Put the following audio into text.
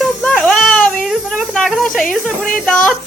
Toplar. Wow, Eylül bakın arkadaşlar. Eylül burayı dağıttı.